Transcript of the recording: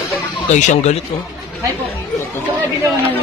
Kay siyang galit, oh. Hi po.